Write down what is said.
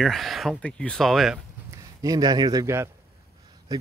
Here, I don't think you saw it. And down here they've got